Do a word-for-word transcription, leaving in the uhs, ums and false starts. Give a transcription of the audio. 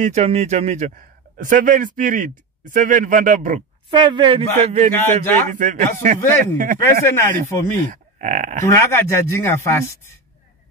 Micho, Micho, Micho. Seven Spirit, seven Vanderbroek. Seven, seven, seven, seven. Kasuveni, personally for me, tunaka judging fast.